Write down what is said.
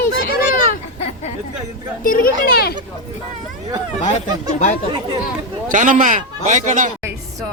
ಚಾನಮ್ಮ, ಬಾಯ್ ಕಣ. ಸೊ.